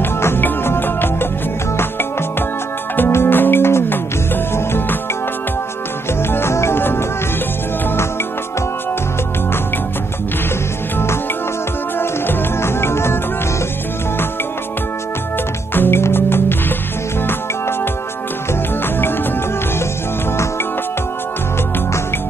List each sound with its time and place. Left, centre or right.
0.0 s music: left
3.1 s music: left
6.3 s music: left
12.0 s music: left
15.7 s music: left
18.5 s music: left